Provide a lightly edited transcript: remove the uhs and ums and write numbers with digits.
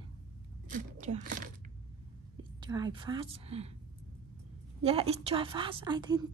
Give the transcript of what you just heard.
It dry fast. Yeah, it dry fast, I think.